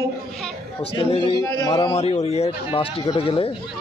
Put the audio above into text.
उसके लिए भी मारा मारी हो रही है लास्ट टिकट के लिए।